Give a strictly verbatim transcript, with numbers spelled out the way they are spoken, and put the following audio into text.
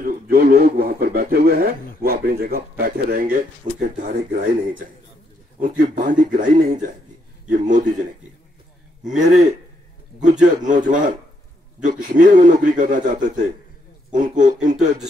जो लोग वहां पर बैठे हुए हैं वो अपनी जगह बैठे रहेंगे, उनके धारे गिराई नहीं जाएंगे, उनकी बांडी गिराई नहीं जाएगी। ये मोदी जी ने किया। मेरे गुज्जर नौजवान जो कश्मीर में नौकरी करना चाहते थे, उनको इंटर।